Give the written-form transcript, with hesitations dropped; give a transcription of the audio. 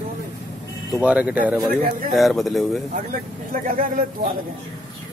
दोबारा के टायर है भाई, टायर बदले हुए। अगले पिछले अगले दोबारा के।